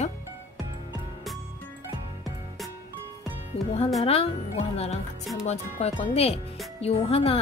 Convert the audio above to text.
요거 하나랑 요거 하나랑 같이 한번 잡고 할 건데, 요 하나.